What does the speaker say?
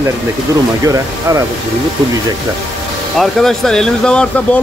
Ellerindeki duruma göre aracımızı fullleyecekler. Arkadaşlar elimizde varsa bol.